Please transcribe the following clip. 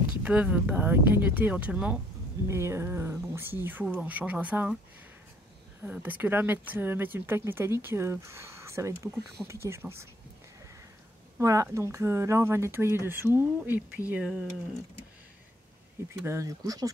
Qui peuvent grignoter éventuellement. Mais bon, s'il faut, on changera ça. Hein. Parce que là, mettre une plaque métallique, ça va être beaucoup plus compliqué, je pense. Voilà, donc là, on va nettoyer dessous. Et puis du coup, je pense